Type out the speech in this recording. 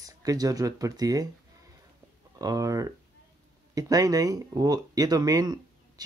की ज़रूरत पड़ती है। और इतना ही नहीं, वो ये तो मेन।